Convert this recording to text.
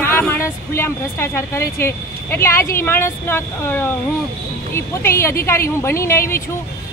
આ માણસ ખુલ્લેઆમ ભ્રષ્ટાચાર કરે છે, એટલે આજે એ માણસના હું એ પોતે એ અધિકારી હું બનીને આવી છું.